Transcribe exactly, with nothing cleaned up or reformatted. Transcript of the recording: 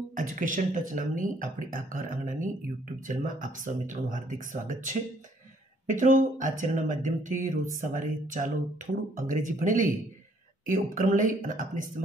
Education touch નામની આપણી આ ઘર આંગણાની યુટ્યુબ ચેનલમાં આપ સૌ મિત્રોનું હાર્દિક સ્વાગત છે. મિત્રો, આ ચેનલના માધ્યમથી રોજ સવારે ચાલો થોડું અંગ્રેજી ભણી લઈએ એ ઉપક્રમ લઈ અને આપની સમક્ષ.